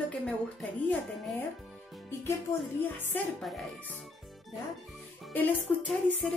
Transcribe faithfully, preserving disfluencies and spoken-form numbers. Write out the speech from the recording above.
Lo que me gustaría tener y qué podría hacer para eso, ¿ya? El escuchar y ser